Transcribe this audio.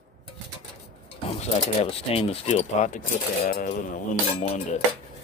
So I could have a stainless steel pot to cook out of and an aluminum one to